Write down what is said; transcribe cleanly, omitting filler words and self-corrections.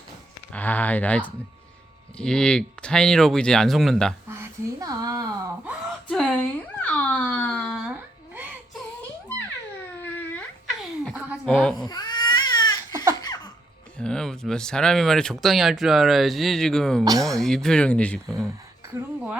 아, 나 이 타이니 러브 이제 안 속는다. 아, 제인아. 제인아. 제인아. 아, 하지 마. 뭐 사람이 말에 적당히 할 줄 알아야지 지금 뭐 이 표정이네 지금. 그런 거야?